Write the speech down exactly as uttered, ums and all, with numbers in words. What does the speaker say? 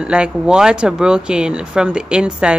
Like water broke in from the inside.